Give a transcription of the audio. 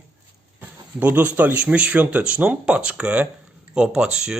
Bo dostaliśmy świąteczną paczkę. O, patrzcie.